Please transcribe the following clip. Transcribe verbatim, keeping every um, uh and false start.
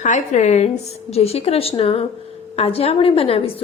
Hi friends, જય શ્રી કૃષ્ણ. આજે આપણે બનાવીશું.